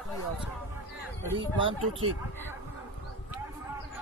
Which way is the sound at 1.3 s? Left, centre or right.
Centre.